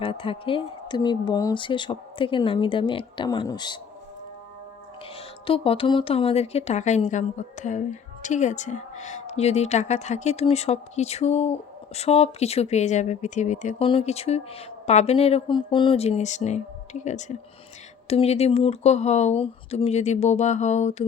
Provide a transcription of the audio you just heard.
থাকে, তুমি বংশের সবথেকে নামি দামি একটা মানুষ। তো প্রথমত আমাদেরকে টাকা ইনকাম করতে হবে, ঠিক আছে? যদি টাকা থাকে তুমি সব কিছু পেয়ে যাবে পৃথিবীতে, কোনো কিছুই পাবে না এরকম কোনো জিনিস নেই, ঠিক আছে? তুমি যদি মূর্খ হও, তুমি যদি বোবা হও, তুমি।